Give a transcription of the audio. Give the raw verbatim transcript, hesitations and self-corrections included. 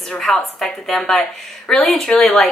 Or how it's affected them, but really and truly, like,